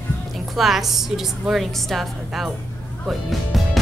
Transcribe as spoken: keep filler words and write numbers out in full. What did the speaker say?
In class, you're just learning stuff about what you.